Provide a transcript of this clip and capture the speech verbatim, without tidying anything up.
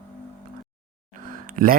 Land.